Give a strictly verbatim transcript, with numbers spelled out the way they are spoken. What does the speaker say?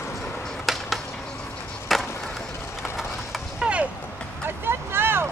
Hey, I said no.